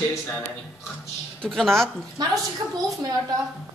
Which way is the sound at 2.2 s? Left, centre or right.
Right.